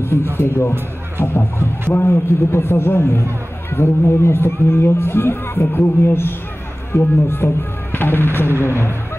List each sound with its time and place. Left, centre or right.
0.0 s music: left
0.4 s a man's voice: left